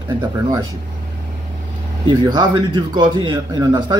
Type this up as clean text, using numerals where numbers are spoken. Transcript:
entrepreneurship. If you have any difficulty in understanding